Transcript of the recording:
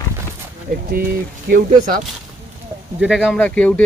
একটি কেউটে সাপ, যেটাকে আমরা কেউটে।